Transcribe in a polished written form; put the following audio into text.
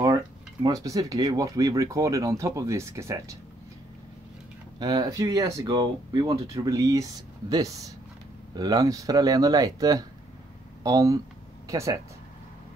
Or more specifically, what we've recorded on top of this cassette. A few years ago, we wanted to release this, Langt fra Len og Leite, on cassette.